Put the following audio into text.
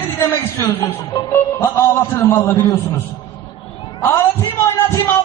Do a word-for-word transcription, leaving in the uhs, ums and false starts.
Dinlemek istiyoruz diyorsun. Bak ağlatırım vallahi biliyorsunuz. Ağlatayım, oynatayım.